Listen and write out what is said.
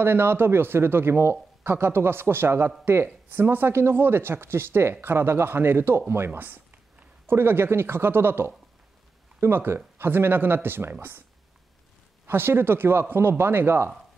で縄跳びをする時も、かかとが少し上がってつま先の方で着地して体が跳ねると思います。これが逆にかかとだとうまく弾めなくなってしまいます。走る時はこのバネが